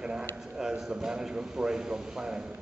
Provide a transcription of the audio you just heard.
Can act as the management brake on planning.